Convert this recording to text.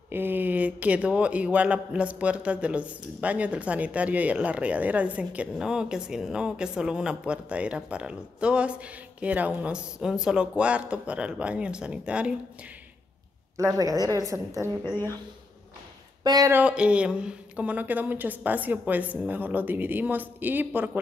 Quedó igual las puertas de los baños, del sanitario y la regadera. Dicen que no, que si no, que solo una puerta era para los dos, que era un solo cuarto para el baño y el sanitario. La regadera y el sanitario, que diga. Pero como no quedó mucho espacio, pues mejor los dividimos y por